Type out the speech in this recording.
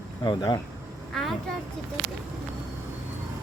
ಹೌದಾ? ಆಟ ಆಡ್ತಿದ್ದಾಗ.